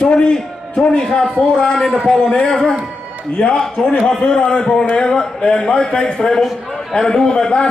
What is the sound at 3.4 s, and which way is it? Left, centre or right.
Speech, left.